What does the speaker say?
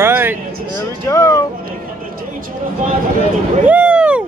All right, here we go. Woo!